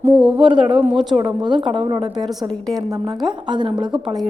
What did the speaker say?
ஒவ்வொரு தடவை மூச்சு விடும் போதும் கடவுளோட பேரை சொல்லிக்கிட்டே இருந்தோம்னாக்கா அது நம்மளுக்கு பழகிடும்.